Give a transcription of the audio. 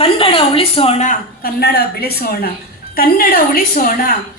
ಕನ್ನಡ ಉಳಿಸೋಣ, ಕನ್ನಡ ಬೆಳೆಸೋಣ, ಕನ್ನಡ ಉಳಿಸೋಣ.